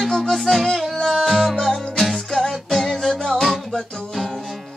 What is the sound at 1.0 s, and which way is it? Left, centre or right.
Music, centre.